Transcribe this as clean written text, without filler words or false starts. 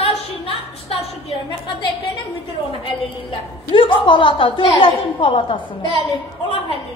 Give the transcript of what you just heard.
Starşıyla, starşı deyirəm, XDP-ilə müdir onu həll eləyirlər. Lüks palata, dövlətin palatasını. Bəli, onlar həll.